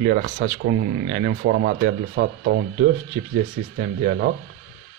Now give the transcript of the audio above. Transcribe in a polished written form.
اللي راه خصها تكون يعني مفورماتيه بال FAT 32 في ال type ديال ال système ديالها.